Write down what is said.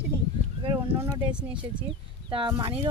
এবার অন্য অন্য ড্রেস নিয়ে এসেছি। তা মানিরও।